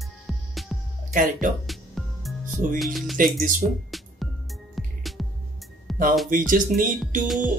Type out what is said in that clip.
character. So we will take this one. Now we just need to